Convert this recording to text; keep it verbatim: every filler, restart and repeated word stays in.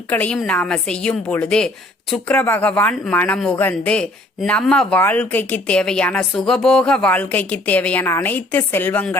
பொருட்களையும் நாம செய்யும் பொழுது சுக்கிர பகவான் மனமுகந்து நம்ம வாழ்க்கைக்கு தேவையான, சுகபோக வாழ்க்கைக்கு தேவையான அனைத்து செல்வங்கள்.